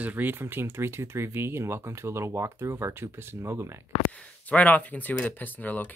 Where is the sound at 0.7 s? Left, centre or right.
Right.